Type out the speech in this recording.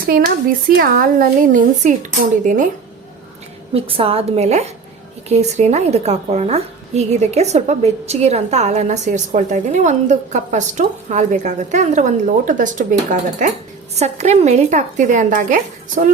ಕೇಸರಿನ ಬಿಸಿ ಹಾಲಿನಲ್ಲಿ ನೆನೆಸಿ ಇಟ್ಕೊಂಡಿದ್ದೀನಿ. ಮಿಕ್ಸ್ ಆದಮೇಲೆ ಈ ಕೇಸರಿನ ಇದಕ್ಕೆ ಹಾಕೊಳ್ಳೋಣ. ಈಗ ಇದಕ್ಕೆ ಸ್ವಲ್ಪ ಬೆಚ್ಚಗಿರೋಂಥ ಹಾಲನ್ನು ಸೇರಿಸ್ಕೊಳ್ತಾ ಇದ್ದೀನಿ. 1 ಕಪ್ಪಷ್ಟು ಹಾಲು ಬೇಕಾಗುತ್ತೆ, ಅಂದರೆ ಒಂದು ಲೋಟದಷ್ಟು ಬೇಕಾಗುತ್ತೆ. ಸಕ್ಕರೆ ಮೆಲ್ಟ್ ಆಗ್ತಿದೆ ಅಂದಾಗೆ ಸ್ವಲ್ಪ.